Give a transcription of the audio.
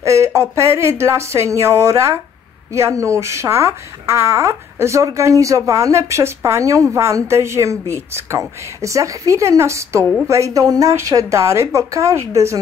Opery dla seniora Janusza, a zorganizowane przez panią Wandę Ziembicką. Za chwilę na stół wejdą nasze dary, bo każdy z